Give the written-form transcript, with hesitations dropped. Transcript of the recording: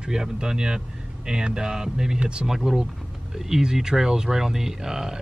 Which we haven't done yet, and maybe hit some like little easy trails right on the